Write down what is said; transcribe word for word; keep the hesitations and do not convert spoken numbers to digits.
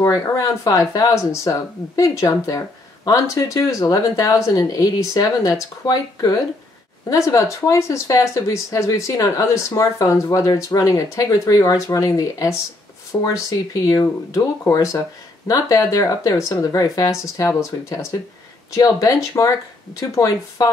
Scoring around five thousand, so big jump there. AnTuTu is eleven thousand eighty-seven, that's quite good. And that's about twice as fast as, we, as we've seen on other smartphones, whether it's running a Tegra three or it's running the S four C P U dual core, so not bad there, up there with some of the very fastest tablets we've tested. G L Benchmark two point five.